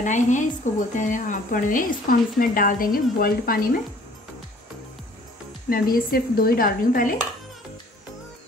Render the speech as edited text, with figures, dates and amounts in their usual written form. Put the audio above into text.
बनाए हैं, इसको बोलते हैं पड़वे। इसको हम इसमें डाल देंगे बॉइल्ड पानी में। मैं अभी ये सिर्फ दो ही डाल रही हूँ पहले।